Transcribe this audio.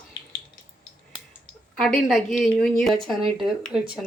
അടി ഉണ്ടാക്കി കഴിഞ്ഞു. ഇനി വെച്ചാനായിട്ട് വെളിച്ചെണ്ണ.